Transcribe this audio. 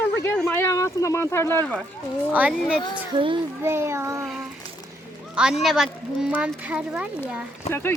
Fazla gelme, ayağın altında mantarlar var. Anne tövbe ya. Anne bak bu mantar var ya. Şaka.